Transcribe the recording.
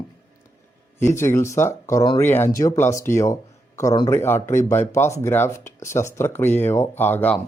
ഈ ചികിത്സ coronary ആൻജിയോപ്ലാസ്റ്റിയോ coronary artery bypass graft ശസ്ത്രക്രിയയോ ആകാം.